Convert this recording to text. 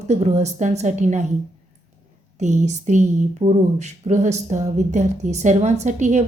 गृहस्थांसाठी नाही, ते स्त्री, पुरुष, गृहस्थ, विद्यार्थी सर्वांसाठी हे.